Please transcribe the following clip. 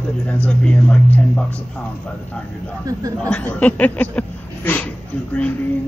It. It ends up being like $10 a pound by the time you're done. Not worth it. Just fake it. Do green beans.